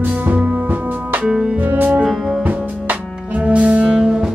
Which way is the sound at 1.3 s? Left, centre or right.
Centre.